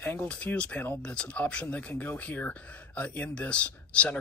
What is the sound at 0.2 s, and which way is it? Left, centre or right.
Speech, left.